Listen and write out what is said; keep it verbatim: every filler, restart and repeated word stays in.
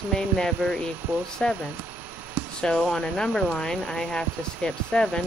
may never equal seven. So on a number line, I have to skip seven.